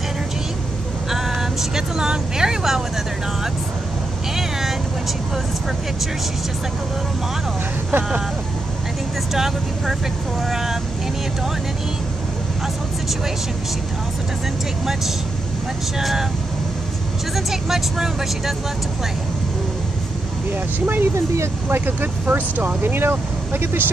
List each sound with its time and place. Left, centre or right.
1.1 s speech: centre
4.4 s vehicle: centre
7.9 s speech: right
9.3 s speech: centre
16.0 s speech: centre
17.5 s speech: centre
20.8 s speech: right